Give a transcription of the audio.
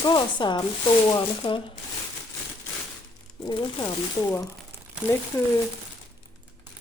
ก็สามตัวนะคะ นี่ก็สามตัว นี่คือ